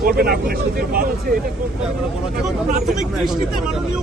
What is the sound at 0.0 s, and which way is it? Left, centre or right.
Speech, right.